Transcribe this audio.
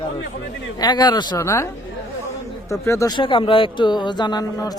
1100 না? তো প্রিয় দর্শক, আমরা একটু জানানোর।